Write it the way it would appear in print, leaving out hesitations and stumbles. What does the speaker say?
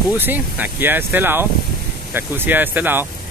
Jacuzzi aquí a este lado, jacuzzi a este lado.